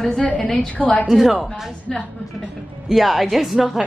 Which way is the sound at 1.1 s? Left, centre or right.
Centre.